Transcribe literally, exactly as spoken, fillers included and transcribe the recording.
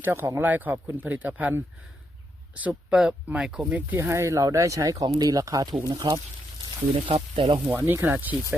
เจ้าของไร่ขอบคุณผลิตภัณฑ์ ซุปเปอร์ไมโครมิกที่ให้เราได้ใช้ของดีราคาถูกนะครับ ดูนะครับ แต่ละหัวนี่ขนาดฉีกไป